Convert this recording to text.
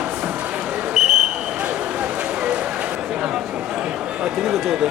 కిందకి వచ్చేది.